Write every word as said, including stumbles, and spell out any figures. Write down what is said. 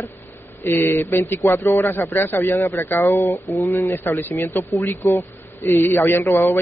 Eh, veinticuatro horas atrás habían atracado un establecimiento público y habían robado.